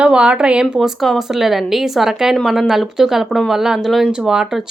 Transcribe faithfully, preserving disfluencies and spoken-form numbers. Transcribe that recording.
Water ఏం పోసుకోవసరం లేదండి. ఈ సొరకాయని మనం నలుపుతూ కలపడం వల్ల అందులో నుంచి వాటర్.